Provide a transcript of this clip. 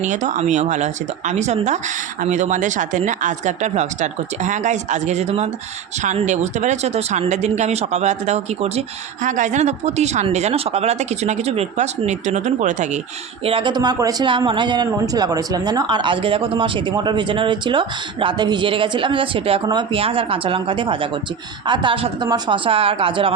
নিয়ে তো আমিও ভালো আছি। তো আমি সন্ধ্যা, আমি তোমাদের সাথে নিয়ে আজকে একটা ভ্লগ স্টার্ট করছি। হ্যাঁ গাইস, আজকে যে তোমার সানডে, বুঝতে পেরেছো তো? সানডের দিনকে আমি সকালবেলাতে দেখো কী করছি। হ্যাঁ গাইস, জানো তো প্রতি সানডে যেন সকালবেলাতে কিছু না কিছু ব্রেকফাস্ট নিত্য নতুন করে থাকি। এর আগে তোমার করেছিলাম মনে হয় যেন নুন ছোলা করেছিলাম জানো। আর আজকে দেখো তোমার সেতি মটর ভেজানো রয়েছিল, রাতে ভিজিয়ে রেখেছিলাম, সেটা এখন আমার পেঁয়াজ আর কাঁচা লঙ্কা দিয়ে ভাজা করছি। আর তার সাথে তোমার শসা আর গাজর।